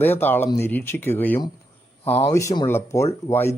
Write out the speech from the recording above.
ഹൃദയതാളം നിരീക്ഷിക്കുകയും ആവശ്യമുള്ളപ്പോൾ.